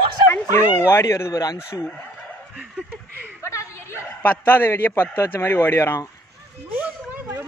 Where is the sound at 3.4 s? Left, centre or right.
Left.